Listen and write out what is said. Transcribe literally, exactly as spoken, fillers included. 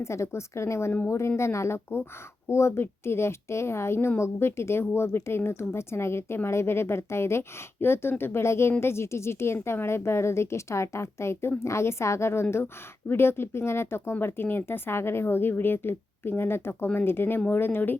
ಅದಕ್ಕೋಸ್ಕರನೇ ಒಂದು ಮೂರರಿಂದ ನಾಲ್ಕು ಹೂವು ಬಿಟ್ಟಿದೆ ಅಷ್ಟೇ, ಇನ್ನೂ ಮೊಗ್ಗು ಬಿಟ್ಟಿದೆ. ಹೂವು ಬಿಟ್ಟರೆ ಇನ್ನೂ ತುಂಬ ಚೆನ್ನಾಗಿರುತ್ತೆ. ಮಳೆ ಬೇರೆ ಬರ್ತಾಯಿದೆ. ಇವತ್ತಂತೂ ಬೆಳಗ್ಗೆಯಿಂದ ಜಿಟಿ ಜಿಟಿ ಅಂತ ಮಳೆ ಬರೋದಕ್ಕೆ ಸ್ಟಾರ್ಟ್ ಆಗ್ತಾಯಿತ್ತು. ಹಾಗೆ ಸಾಗರ್ ಒಂದು ವಿಡಿಯೋ ಕ್ಲಿಪ್ಪಿಂಗನ್ನು ತೊಗೊಂಬರ್ತೀನಿ ಅಂತ ಸಾಗರೇ ಹೋಗಿ ವಿಡಿಯೋ ಕ್ಲಿಪ್ಪಿಂಗನ್ನು ತೊಗೊಂಬಂದಿದ್ದೇನೆ. ಮೋಡ ನೋಡಿ.